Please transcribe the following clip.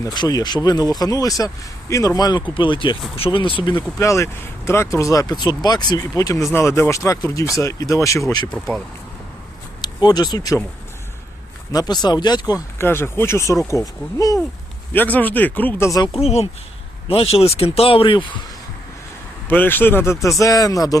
Що є, щоб ви не лоханулися і нормально купили техніку. Щоб ви не собі не купляли трактор за 500 баксів і потім не знали, де ваш трактор дівся і де ваші гроші пропали. Отже, суть в чому. Написав дядько, каже, хочу сороковку. Ну, як завжди, круг да за кругом. Почали з кентаврів, перейшли на ДТЗ, на